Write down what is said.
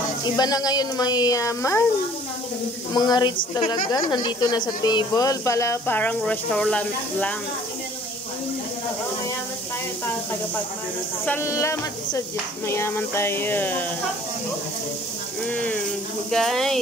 Iba na ngayon mayayaman. Mga rich talaga, nandito na sa table. Pala, parang restaurant lang. Mayaman tayo, tagapagmana tayo. Salamat sa Diyos, mayaman tayo. Guys.